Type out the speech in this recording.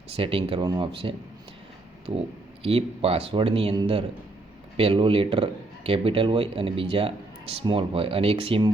Setting કરવાનું આપશે. તો એ પાસવર્ડની અંદર પહેલો લેટર કેપિટલ હોય અને બીજા સ્મોલ હોય અને એક સિમ્બોલ.